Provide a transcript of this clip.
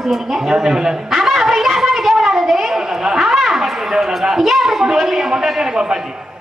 நீங்க? ஆமா, அப்புறம் ஏன் சாமி தேவையில்லாதது? ஆமா, ஏன் அப்படி சொல்றீங்க? என் பொண்டாட்டி எனக்கு வப்பாட்டி.